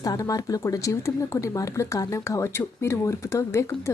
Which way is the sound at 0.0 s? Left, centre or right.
Left.